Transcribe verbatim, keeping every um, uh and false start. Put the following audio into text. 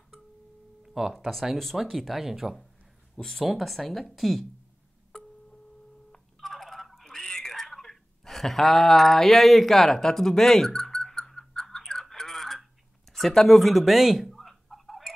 Ó, tá saindo o som aqui, tá, gente? Ó, o som tá saindo aqui. Diga. E aí, cara, tá tudo bem? Você tá me ouvindo bem?